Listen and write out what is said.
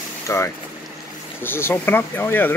Die. Does this open up? Oh yeah, there.